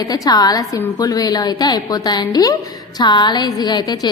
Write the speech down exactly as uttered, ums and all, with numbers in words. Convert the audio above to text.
అయితే చాలా సింపుల్ వేలో అయితే అయిపోతాయండి. చాలా ఈజీగా అయితే.